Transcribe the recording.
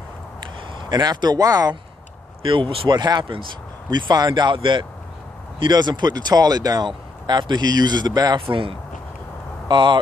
And after a while, here's what happens. We find out that he doesn't put the toilet down after he uses the bathroom.